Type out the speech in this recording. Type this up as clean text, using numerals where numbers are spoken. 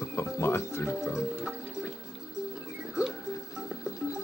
A monster something.